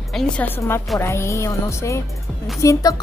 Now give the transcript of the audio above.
Alguien se va a asomar por ahí o no sé. Siento